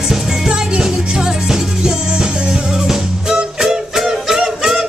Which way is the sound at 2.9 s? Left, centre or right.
Centre.